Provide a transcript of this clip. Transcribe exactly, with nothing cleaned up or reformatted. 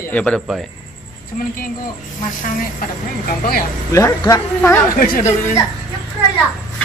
Ya pada baik. Cuman ki engko masangnya pada bae gampang ya. Lah gampang. Wis udah. Nyekrol lah.